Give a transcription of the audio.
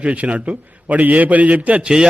వచ్చినట్టు వాడు ఏ పని చెప్తే అది చేయాలి.